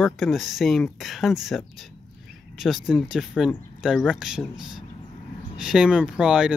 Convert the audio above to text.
Work in the same concept, just in different directions. Shame and pride.